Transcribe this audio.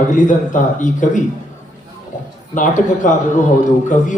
ಅಗಲಿದಂತ ಈ ಕವಿ ನಾಟಕಕಾರರು ಹೌದು, ಕವಿಯು.